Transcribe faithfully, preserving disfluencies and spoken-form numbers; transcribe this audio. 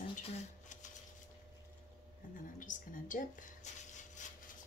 Center. And then I'm just gonna dip.